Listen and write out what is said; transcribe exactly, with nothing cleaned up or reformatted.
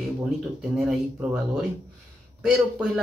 Es bonito tener ahí probadores, pero pues la